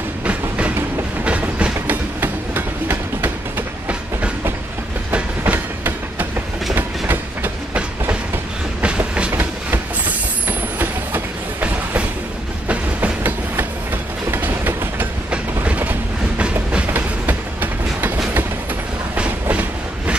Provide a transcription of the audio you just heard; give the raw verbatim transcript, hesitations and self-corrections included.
(no speech)